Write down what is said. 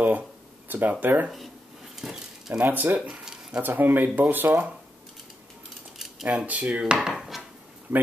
It's about there. And that's it. That's a homemade bow saw. And to make